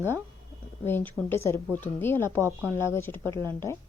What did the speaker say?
వేయించుకుంటే సరిపోతుంది. అలా పాప్కార్న్ లాగా చిటపటలు అంటాయి.